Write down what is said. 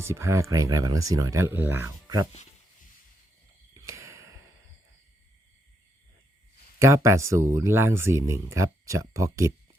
15 แกรงไรบางและสีหน่อยและลาวครับ 980 ล่าง 41 ครับเฉพาะกิจ